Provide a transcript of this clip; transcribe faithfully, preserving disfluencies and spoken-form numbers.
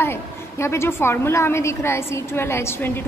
है। यहाँ पे जो फॉर्मूला हमें दिख रहा है C twelve H twenty.